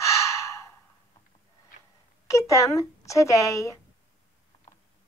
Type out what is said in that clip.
Get them today.